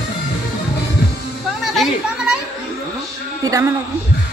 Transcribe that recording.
Póngamela ahí, póngamela ahí. Tíramela aquí.